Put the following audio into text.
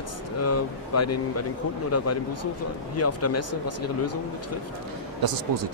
Bei den Kunden oder bei den Besuchern hier auf der Messe, was Ihre Lösungen betrifft? Das ist positiv.